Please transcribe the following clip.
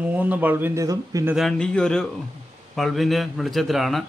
3 ബൾബിന്റെതും പിന്നെ ഈ ഒരു ബൾബിന്റെ വെളിച്ചത്തിലാണ്.